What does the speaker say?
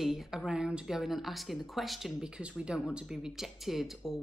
Around going and asking the question because we don't want to be rejected or